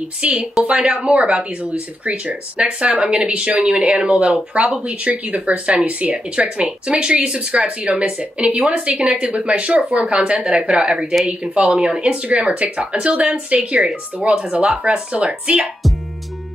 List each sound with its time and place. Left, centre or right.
0.2 s speech: right
9.0 s speech: centre